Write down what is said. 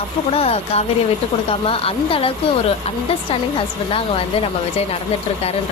அப்போ கூட காவேரியை விட்டு கொடுக்காம அந்த அளவுக்கு ஒரு அண்டர்ஸ்டாண்டிங் ஹஸ்பண்டாக அங்கே வந்து நம்ம விஜய் நடந்துட்டு இருக்காருன்ற.